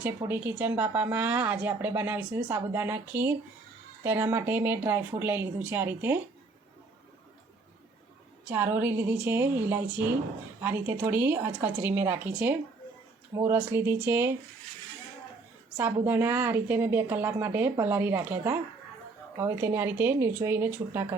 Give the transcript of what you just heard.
છે ફૂડી કિચન બાપામાં આજે આપણે બનાવીશું સાબુદાણા ખીર. તેના માટે મેં ડ્રાયફ્રૂટ લઈ લીધું છે. આ રીતે ચારોરી લીધી છે, ઇલાયચી આ રીતે થોડી અચકચરી મેં રાખી છે, મોરસ લીધી છે. સાબુદાણા આ રીતે મેં 2 કલાક માટે પલાળી રાખ્યા હતા. હવે તેને આ રીતે નીચોઈને છૂટા કરી.